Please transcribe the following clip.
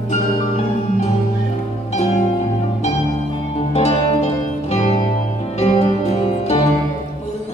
(no speech)